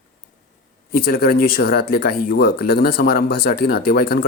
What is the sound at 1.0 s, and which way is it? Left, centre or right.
Speech, left.